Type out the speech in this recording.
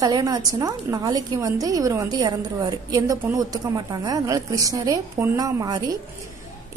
கல்யாணம் ஆச்சுன்னா நாளைக்கு வந்து இவர் வந்து இறந்துருவாரு, எந்த பொண்ணும் ஒத்துக்க மாட்டாங்க. அதனால கிருஷ்ணரே பொண்ணா மாறி.